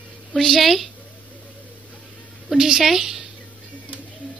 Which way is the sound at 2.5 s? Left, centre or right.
Centre.